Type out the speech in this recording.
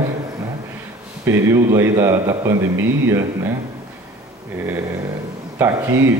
Né? Período aí da pandemia, né? Está aqui.